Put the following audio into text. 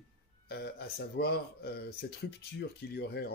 À savoir cette rupture qu'il y aurait.